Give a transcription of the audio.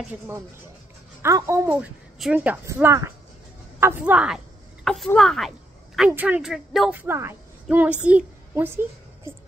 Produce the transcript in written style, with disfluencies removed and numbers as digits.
Magic moment here. I almost drink a fly. A fly. A fly. I'm trying to drink no fly. You want to see? Want to see? Because